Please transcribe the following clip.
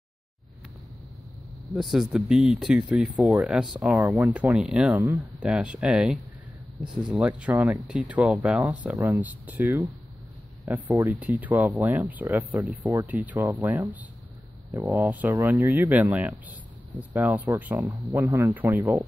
This is the B234SR120M-A. This is electronic T12 ballast that runs two F40 T12 lamps or F34 T12 lamps. It will also run your U-bend lamps. This ballast works on 120 volts.